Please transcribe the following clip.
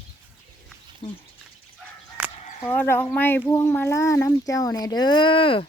ขอดอกไม้พวงมาลานำเจ้าแน่เด้อ